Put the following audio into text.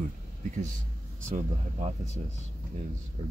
Because, so the hypothesis is, or